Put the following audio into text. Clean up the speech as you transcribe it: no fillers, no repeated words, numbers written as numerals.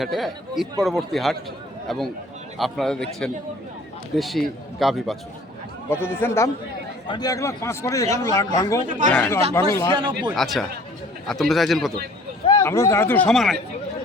হাটে ঈদ পরবর্তী হাট এবং আপনারা দেখছেন দেশি গাভী বাছুর। কত দিচ্ছেন দাম? 1 লাখ 5 করে, এখানে লাখ ভাঙবো। হ্যাঁ। লাখ ভাঙবো, লাখ। আচ্ছা, আর তোমরা চাইছেন কত? আমরা যা তো সমান।